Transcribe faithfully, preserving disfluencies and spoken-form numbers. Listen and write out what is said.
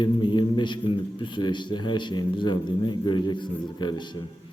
yirmi yirmi beş günlük bir süreçte her şeyin düzeldiğini göreceksinizdir kardeşlerim.